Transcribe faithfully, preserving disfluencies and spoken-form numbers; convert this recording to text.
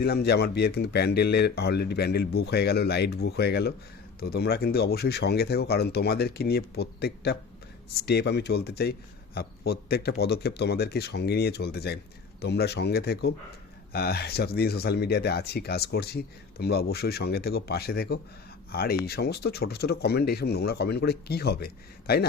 দিলাম যে আমার বিয়ের কিন্তু প্যান্ডেলের অলরেডি প্যান্ডেল বুক হয়ে গেল, লাইট বুক হয়ে গেল। তো তোমরা কিন্তু অবশ্যই সঙ্গে থেকো, কারণ তোমাদেরকে নিয়ে প্রত্যেকটা স্টেপ আমি চলতে চাই, প্রত্যেকটা পদক্ষেপ তোমাদেরকে সঙ্গে নিয়ে চলতে চাই। তোমরা সঙ্গে থেকো, যতদিন সোশ্যাল মিডিয়াতে আছি, কাজ করছি, তোমরা অবশ্যই সঙ্গে থেকো, পাশে থেকো। আর এই সমস্ত ছোটো ছোটো কমেন্ট, এইসব নোংরা কমেন্ট করে কী হবে, তাই না?